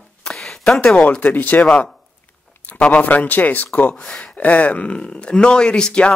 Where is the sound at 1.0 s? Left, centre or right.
Left.